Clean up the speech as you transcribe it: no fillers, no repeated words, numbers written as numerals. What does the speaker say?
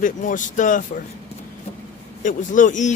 Bit more stuff, or it was a little easier.